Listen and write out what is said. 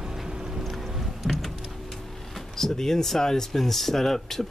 So the inside has been set up to